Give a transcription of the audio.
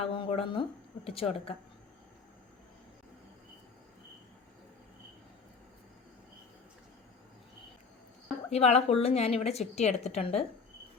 ഭാഗവും കൂടെ ഒന്ന് ഒട്ടിച്ചു കൊടുക്കാം. ഈ വള ഫുള്ള് ഞാനിവിടെ ചുറ്റിയെടുത്തിട്ടുണ്ട്.